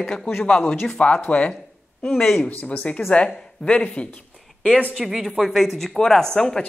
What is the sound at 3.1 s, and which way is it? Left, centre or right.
Speech, left.